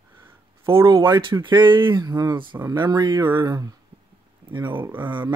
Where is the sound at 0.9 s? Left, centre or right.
Right.